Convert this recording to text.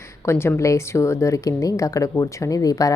కొంచెం ప్లేస్ దొరికింది. ఇంకా అక్కడ కూర్చొని.